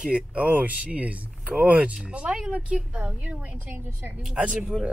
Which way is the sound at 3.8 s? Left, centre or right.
Right.